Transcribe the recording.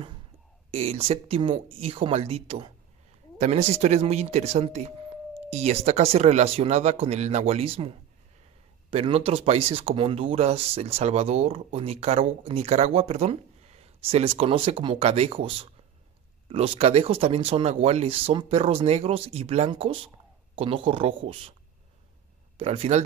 El séptimo hijo maldito. También esa historia es muy interesante y está casi relacionada con el nahualismo. Pero en otros países como Honduras, El Salvador o Nicaragua, se les conoce como cadejos. Los cadejos también son nahuales, son perros negros y blancos con ojos rojos. Pero al final